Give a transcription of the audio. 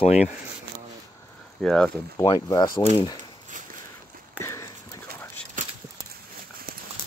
Vaseline. Yeah, that's a blank Vaseline. Oh my gosh.